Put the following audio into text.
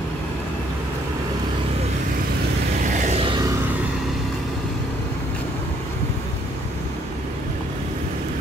(no speech)